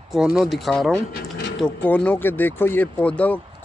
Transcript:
कोनो दिखा रहा हूँ। तो कोनो के देखो ये पौधा।